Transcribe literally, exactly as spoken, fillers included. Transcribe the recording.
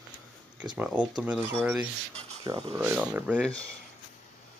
Guess my ultimate is ready. Drop it right on their base.